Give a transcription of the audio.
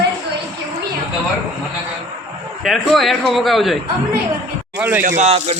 હેરખો હેરખો મુકાવજો જોઈએ. ટપાક.